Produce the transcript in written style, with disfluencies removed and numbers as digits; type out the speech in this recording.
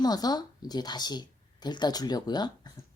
심어서 이제 다시 델타 주려고요.